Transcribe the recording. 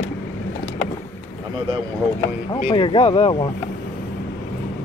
I know that won't hold money. I don't think I got that one.